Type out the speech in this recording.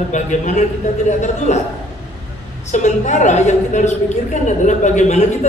Bagaimana kita tidak tertular. Sementara yang kita harus pikirkan adalah bagaimana kita